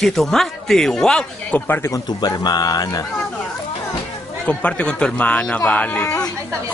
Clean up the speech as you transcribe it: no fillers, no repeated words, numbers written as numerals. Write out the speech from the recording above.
¿Qué tomaste? ¡Wow! Comparte con tu hermana. Comparte con tu hermana, vale.